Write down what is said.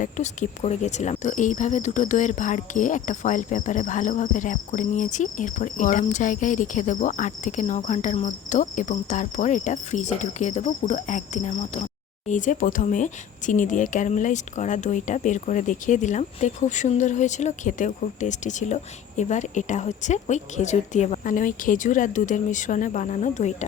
একটু স্কিপ করে গেছিলাম। তো এইভাবে দুটো দইয়ের ভাঁড়কে একটা ফয়েল পেপারে ভালোভাবে র্যাপ করে নিয়েছি। এরপর গরম জায়গায় রেখে দেবো 8 থেকে 9 ঘন্টার মতো এবং তারপর এটা ফ্রিজে ঢুকিয়ে দেবো পুরো একদিনের মতো। এই যে প্রথমে চিনি দিয়ে ক্যারামেলাইজড করা দইটা বের করে দেখিয়ে দিলাম, খুব সুন্দর হয়েছিল, খেতেও খুব টেস্টি ছিল। এবার এটা হচ্ছে ওই খেজুর দিয়ে, মানে ওই খেজুর আর দুধের মিশ্রণে বানানো দইটা।